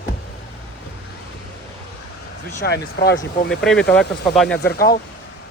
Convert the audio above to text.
Звичайний справжній повний привід, електроскладання дзеркал.